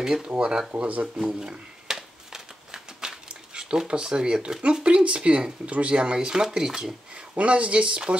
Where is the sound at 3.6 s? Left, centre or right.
Centre.